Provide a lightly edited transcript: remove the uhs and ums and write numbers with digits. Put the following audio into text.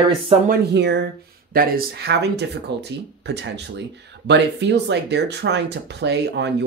There is someone here that is having difficulty, potentially, but it feels like they're trying to play on